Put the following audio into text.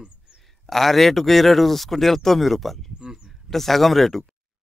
ఆ రేటుకు ఈ రేటు చూసుకుంటే 9 రూపాయలు, అంటే సగం రేటు.